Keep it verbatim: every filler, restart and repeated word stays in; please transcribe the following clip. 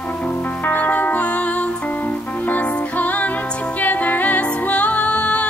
When the world must come together as one.